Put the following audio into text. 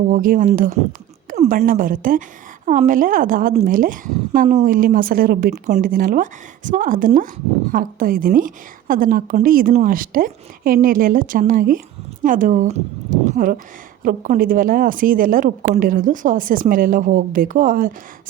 ಹೋಗಿ ಒಂದು ಬಣ್ಣ ಬರುತ್ತೆ. ಆಮೇಲೆ ಅದಾದಮೇಲೆ ನಾನು ಇಲ್ಲಿ ಮಸಾಲೆ ರುಬ್ಬಿಟ್ಕೊಂಡಿದ್ದೀನಲ್ವ, ಸೊ ಅದನ್ನು ಹಾಕ್ತಾಯಿದ್ದೀನಿ. ಅದನ್ನು ಹಾಕ್ಕೊಂಡು ಇದನ್ನು ಅಷ್ಟೇ ಎಣ್ಣೆಯಲ್ಲೆಲ್ಲ ಚೆನ್ನಾಗಿ ಅದು ರುಬ್ಕೊಂಡಿದ್ದೀವಲ್ಲ, ಹಸಿದೆಲ್ಲ ರುಬ್ಕೊಂಡಿರೋದು. ಸೊ ಹಸಿ ಸ್ಮೆಲ್ಲೆಲ್ಲ ಹೋಗಬೇಕು.